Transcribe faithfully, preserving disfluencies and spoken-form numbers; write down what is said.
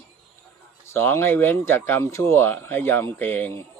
สองให้เว้นจากกรรมชั่วให้ยำเกรง